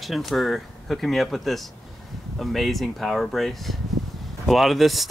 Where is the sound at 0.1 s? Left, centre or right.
Centre.